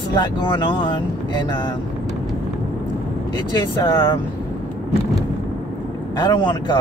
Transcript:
A lot going on, and it just, I don't want to call